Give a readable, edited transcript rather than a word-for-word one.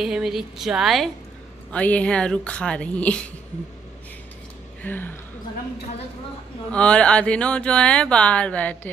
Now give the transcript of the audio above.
ये है मेरी चाय और ये है अरु खा रही है। और अधीनों जो है बाहर बैठे।